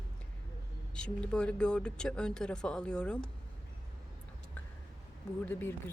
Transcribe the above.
Şimdi böyle gördükçe ön tarafa alıyorum. Burada bir güzel.